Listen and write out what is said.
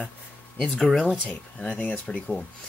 it's Gorilla Tape, and I think that's pretty cool.